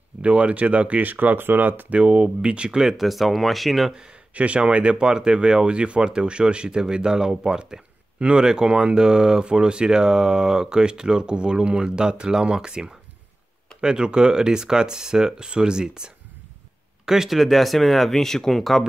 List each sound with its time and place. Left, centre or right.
0.2 s speech: right
1.9 s speech: right; by 3.1 s centre
3.1 s speech: centre
4.3 s speech: right; by 18.9 s centre